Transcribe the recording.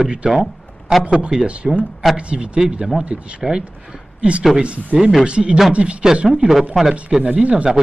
Du temps, appropriation, activité, évidemment, Tätigkeit, historicité, mais aussi identification qu'il reprend à la psychanalyse dans un